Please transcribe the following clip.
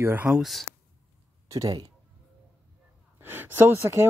Your house today. So Zaccheo